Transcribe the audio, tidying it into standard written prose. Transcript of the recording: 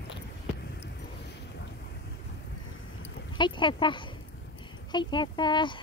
Hi, Tessa. Hi, Tessa.